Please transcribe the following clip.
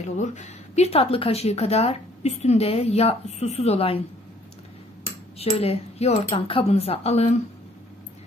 Olur. Bir tatlı kaşığı kadar üstünde yağ, susuz olan şöyle yoğurttan kabınıza alın.